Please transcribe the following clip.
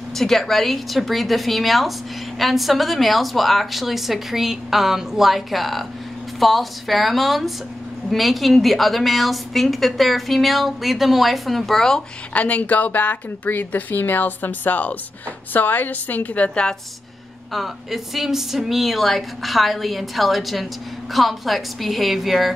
to get ready to breed the females. And some of the males will actually secrete false pheromones, making the other males think that they're a female, lead them away from the burrow, and then go back and breed the females themselves. So I just think that that's, it seems to me like highly intelligent, complex behavior.